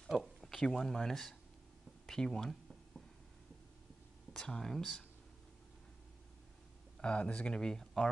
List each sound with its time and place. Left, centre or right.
0.4 s speech: centre
4.3 s speech: centre
7.0 s speech: centre